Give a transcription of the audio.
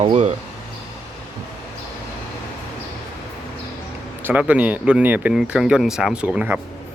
Power สำหรับตัวนี้รุ่นนี้เป็นเครื่องยนต์3สูบนะครับ